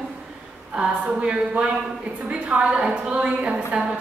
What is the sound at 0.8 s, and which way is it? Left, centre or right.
A woman's voice, centre.